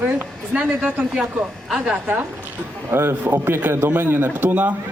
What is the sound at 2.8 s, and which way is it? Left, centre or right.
A man's voice, right.